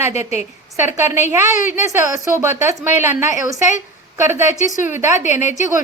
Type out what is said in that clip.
देते. सरकारने ह्या योजनेसोबतच महिलांना व्यवसाय कर्जाची सुविधा देण्याची घोषणा.